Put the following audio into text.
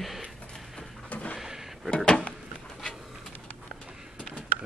Better.